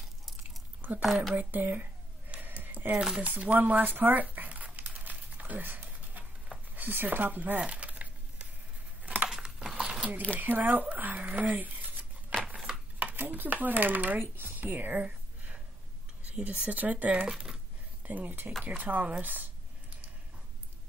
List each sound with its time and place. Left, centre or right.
0.4 s chewing: right
1.0 s speech: centre
1.3 s speech: right
2.4 s a sound: right
3.2 s crumpling: right
6.7 s speech: right
7.6 s a sound: right
9.3 s a sound: centre
10.4 s speech: right
15.0 s a sound: right
16.3 s speech: right
17.3 s speech: centre
18.0 s speech: right